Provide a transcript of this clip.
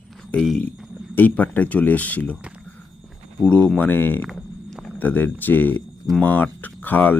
এই পাড়টায় চলে এসেছিল। পুরো মানে তাদের যে মাঠ খাল।